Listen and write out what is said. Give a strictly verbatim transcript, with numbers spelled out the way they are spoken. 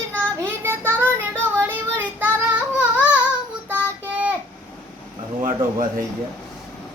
ના ભીને તારો નેડો વળી વળી તારા હો મુતાકે. રૂવાટો ઊભા થઈ ગયા.